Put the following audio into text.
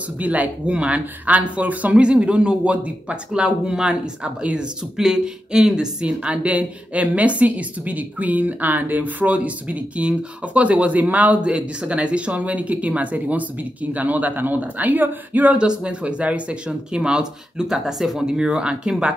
To be like woman, and for some reason we don't know what the particular woman is to play in the scene. And then Mercy is to be the queen, and then Frodd is to be the king. Of course, there was a mild disorganization when Ike came and said he wants to be the king and all that and all that. And Uriel just went for his diary section, came out, looked at herself on the mirror, and came back.